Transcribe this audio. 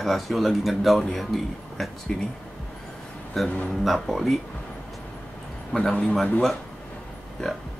Lazio lagi ngedown ya di match ini. Dan Napoli menang 5-2 ya.